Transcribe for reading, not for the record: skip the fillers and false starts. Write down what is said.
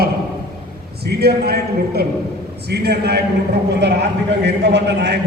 Senior నాయకులు ఉంటారు, కొందరు ఆర్థికంగా వెనుకబడ్డ నాయకులు.